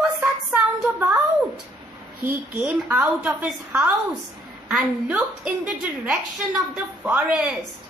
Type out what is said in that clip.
Was that sound about? He came out of his house and looked in the direction of the forest.